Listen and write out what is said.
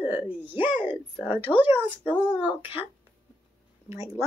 Yes, I told you I was feeling a little cat, like.